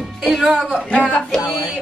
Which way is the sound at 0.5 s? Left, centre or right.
Centre.